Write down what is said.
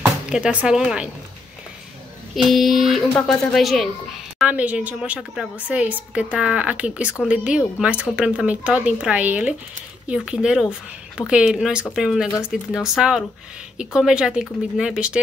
Que é da sala online. E um pacote de papel higiênico. Ah, minha gente, eu vou mostrar aqui pra vocês, porque tá aqui escondido de Hugo, mas compramos também todinho pra ele e o Kinder Ovo. Porque nós compramos um negócio de dinossauro e como ele já tem comido, né, besteira.